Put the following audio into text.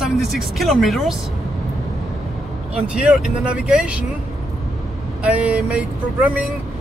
76 kilometers. And here in the navigation I make programming.